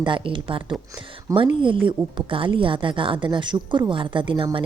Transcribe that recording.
ಏಳಬಾರ್ದು. ಮನೆಯಲ್ಲಿ ಉಪ್ಪು ಖಾಲಿಯಾದಾಗ ಅದನ್ನು ಶುಕ್ರವಾರದ ದಿನ ಮನೆ.